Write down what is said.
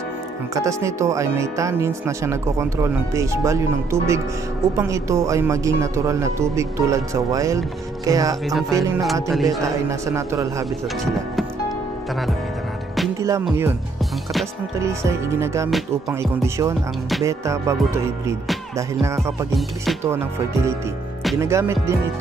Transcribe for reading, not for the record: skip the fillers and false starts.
Ang katas nito ay may tannins na siya nagkokontrol ng pH value ng tubig upang ito ay maging natural na tubig tulad sa wild. Kaya ang feeling ng ating betta ay nasa natural habitat sila. Tara, lapitan natin. Hindi lamang yun, ang katas ng talisay ay ginagamit upang ikondisyon ang betta bago to i-breed dahil nakakapag-increase ito ng fertility. Ginagamit din ito.